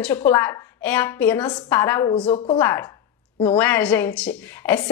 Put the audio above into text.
Ocular é apenas para uso ocular, não é, gente? É.